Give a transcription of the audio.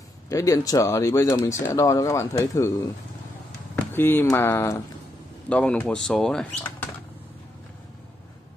Cái điện trở thì bây giờ mình sẽ đo cho các bạn thấy thử khi mà đo bằng đồng hồ số này.